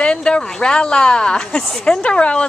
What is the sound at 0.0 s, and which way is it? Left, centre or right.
Speech, centre.